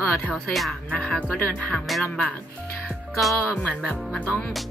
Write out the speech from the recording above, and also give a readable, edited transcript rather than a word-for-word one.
แถวสยามนะคะ ก็เดินทางไม่ลำบาก ก็เหมือนแบบมันต้อง